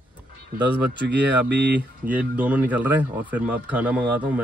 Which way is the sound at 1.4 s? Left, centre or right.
Right.